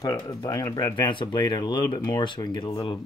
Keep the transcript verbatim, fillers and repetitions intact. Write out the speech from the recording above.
Put, I'm gonna advance the blade out a little bit more so we can get a little